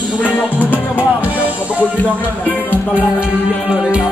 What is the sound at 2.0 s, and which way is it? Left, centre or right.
Music, left.